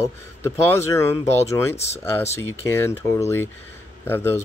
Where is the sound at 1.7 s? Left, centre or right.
Left.